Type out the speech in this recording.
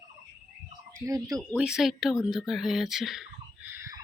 কিন্তু ওই সাইডটা অন্ধকার হয়ে আছে।